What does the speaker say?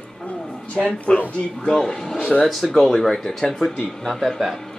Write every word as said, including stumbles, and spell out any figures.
ten foot deep gully. So that's the gully right there. ten foot deep. Not that bad.